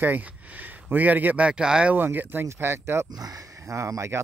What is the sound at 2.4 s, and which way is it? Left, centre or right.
Speech, right.